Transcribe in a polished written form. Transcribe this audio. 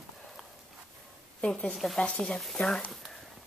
I think this is the best he's ever done.